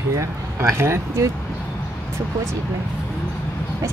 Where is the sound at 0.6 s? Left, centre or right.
Right.